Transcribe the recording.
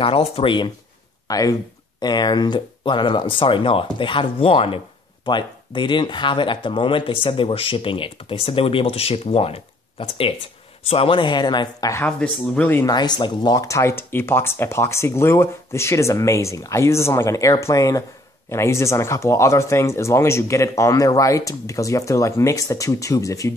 Got all three. Well, no, sorry, no. They had one, but they didn't have it at the moment. They said they were shipping it, but they said they would be able to ship one. That's it. So I went ahead and I have this really nice, like, Loctite epoxy glue. This shit is amazing. I use this on, like, an airplane, and I use this on a couple of other things, as long as you get it on there right, because you have to, like, mix the two tubes. If you